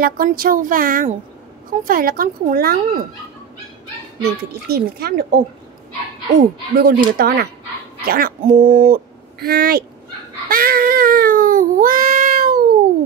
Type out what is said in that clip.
Là con trâu vàng, không phải là con khủng long. Mình phải đi tìm cái khác nữa. Ồ, đuôi con gì mà to nào. Kéo nào, 1, 2, 3. Wow.